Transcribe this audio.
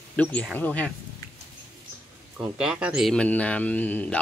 Đút vừa hẳn luôn ha. Còn cát thì mình đổ.